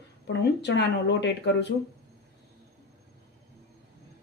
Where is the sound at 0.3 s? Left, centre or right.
Left.